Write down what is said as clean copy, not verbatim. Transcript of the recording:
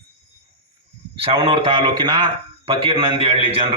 ಸವಣೂರು ತಾಲೂಕಿನ ಫಕೀರ್ ನಂದಿಹಳ್ಳಿ ಜನರ.